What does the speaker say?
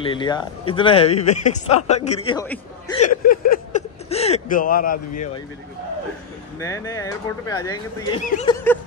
ले लिया, इतना हैवी बैग सारा गिर गया भाई। गवार आदमी है भाई बिल्कुल। नए नए एयरपोर्ट पे आ जाएंगे तो ये।